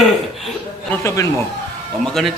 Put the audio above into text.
Close open mo. O, maganito.